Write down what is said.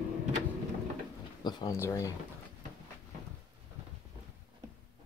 The phone's ringing.